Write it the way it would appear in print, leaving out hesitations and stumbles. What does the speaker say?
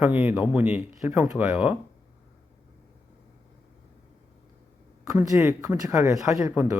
평이 넘으니 실평수가요. 큼직큼직하게 사실 분들.